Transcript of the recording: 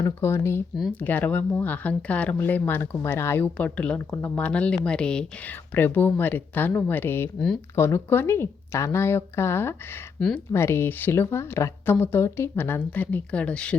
అనుకొని గర్వము అహంకారములే మనకు మరి ఆయువు పట్టులు అనుకున్న మనల్ని మరి ప్రభు మరి తను మరి కొనుక్కొని తన యొక్క మరి శిలువ రక్తముతోటి మనందరినీ కూడా.